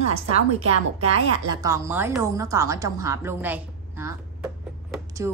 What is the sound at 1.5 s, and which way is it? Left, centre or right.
A woman's voice, centre.